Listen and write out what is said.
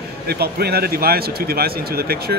They bring another device or two devices into the picture.